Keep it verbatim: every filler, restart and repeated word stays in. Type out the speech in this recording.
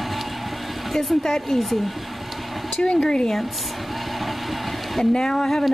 Isn't that easy? Two ingredients. And now I have enough.